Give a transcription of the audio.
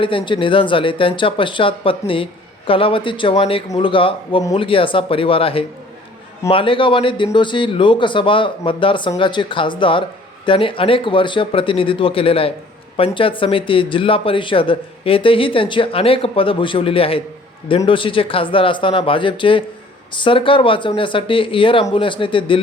त्यांचे निधन झाले. त्यांच्या पश्चात पत्नी कलावती चव्हाण, एक मुलगा व मुलगी असा परिवार आहे. मालेगाव आणि दिंडोशी लोकसभा मतदारसंघाचे खासदार त्यांनी अनेक वर्ष प्रतिनिधित्व केलेलं आहे. पंचायत समिती, जिल्हा परिषद येथेही त्यांची अनेक पदं भूषवलेली आहेत. दिंडोशीचे खासदार असताना भाजपचे सरकार वाचवण्यासाठी एअर ॲम्ब्युलन्सने ते दिल्ली.